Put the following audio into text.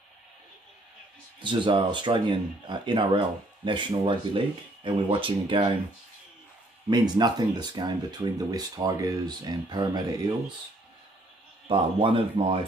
This is our Australian NRL, National Rugby League, and we're watching a game. Means nothing, this game, between the Wests Tigers and Parramatta Eels. But one of my